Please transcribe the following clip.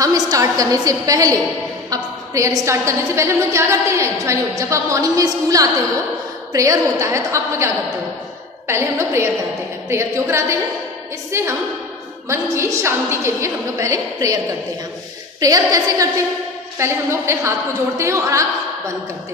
हम स्टार्ट करने से पहले, अब प्रेयर स्टार्ट करने से पहले हम लोग क्या करते हैं? जब आप मॉर्निंग में स्कूल आते हो, प्रेयर होता है, तो आप लोग क्या करते हो? पहले हम लोग प्रेयर कराते हैं। प्रेयर क्यों कराते हैं? इससे हम मन की शांति के लिए हम लोग पहले प्रेयर करते हैं। प्रेयर कैसे करते हैं? पहले हम लोग अपने हाथ को जोड़ते हैं और आँख बंद करते हैं।